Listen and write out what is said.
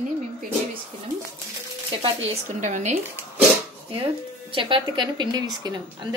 మేము పిండి విసికినాం, చపాతీ చేసుకుంటామని. చపాతీ కానీ పిండి విసికినాం.